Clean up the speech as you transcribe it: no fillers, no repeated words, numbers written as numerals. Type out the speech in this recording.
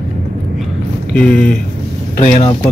कि ट्रेन आपको।